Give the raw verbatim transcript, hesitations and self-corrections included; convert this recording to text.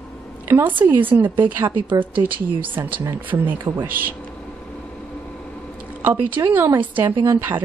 I'm also using the big happy birthday to you sentiment from Make-A-Wish. I'll be doing all my stamping on pattern.